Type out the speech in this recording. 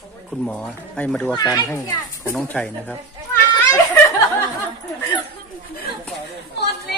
คุณหมอให้มาดูอาการให้ของน้องชัยนะครับ